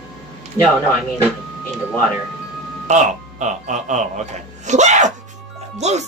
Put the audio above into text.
No, I mean in the water. Oh, okay. Ah! Lucy!